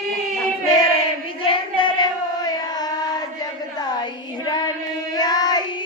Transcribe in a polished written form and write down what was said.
मेरे विजेंद्र होया जब दाई रानी आई।